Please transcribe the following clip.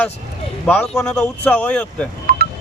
બાળકોને તો ઉત્સાહ હોય જ તે.